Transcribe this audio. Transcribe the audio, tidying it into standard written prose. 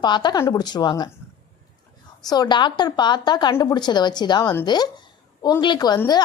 பார்த்தா கண்டுபிடிச்சிருவாங்க. So doctor பார்த்தா கண்டுபிடிச்சதை வச்சு தான் வந்து உங்களுக்கு வந்து.